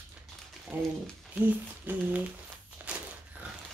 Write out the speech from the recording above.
And this is.